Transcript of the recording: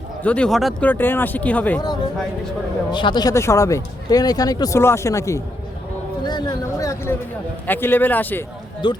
যদি হঠাৎ করে ট্রেন আসে কি হবে? সাথে সাথে সরাবে। ট্রেন এখানে একটু স্লো আসে নাকি? একই লেভেলে আসে। দূর।